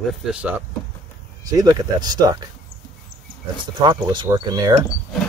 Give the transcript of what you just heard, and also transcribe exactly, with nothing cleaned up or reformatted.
Lift this up. See, look at that, stuck. That's the propolis working there.